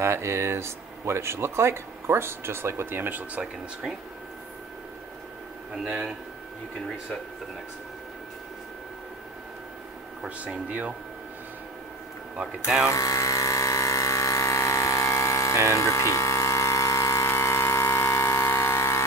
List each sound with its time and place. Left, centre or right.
0.0 s speech: right
10.2 s speech: centre
12.9 s a sound: left